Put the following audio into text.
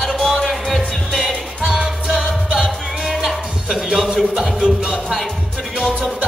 I don't wanna hurt you lady ห้ามเธอฝ่าฝืนนะถ้าเธอยอมเชื่อฟังก็ปลอดภัยถ้าเธอยอมทำตาม